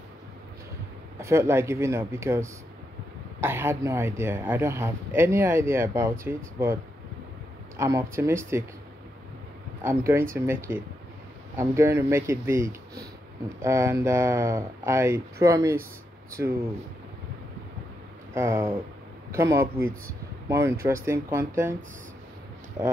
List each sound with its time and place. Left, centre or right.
1.2 s speech: centre
9.8 s speech: centre
18.3 s speech: centre